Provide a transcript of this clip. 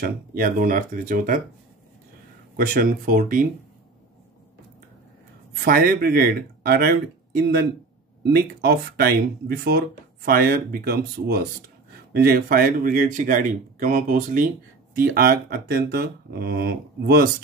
या दोन अर्थ त्याचे होतात. Question 14. Fire brigade arrived in the nick of time before fire becomes worst. म्हणजे फायर ब्रिगेडची गाडी केव्हा पोहोचली? ती आग अत्यंत वर्स्ट.